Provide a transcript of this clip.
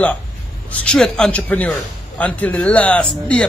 Straight entrepreneur until the last day.